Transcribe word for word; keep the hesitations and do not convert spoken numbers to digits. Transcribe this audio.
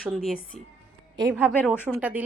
রসুন দিয়েছি। এইভাবে রসুনটা দিলে।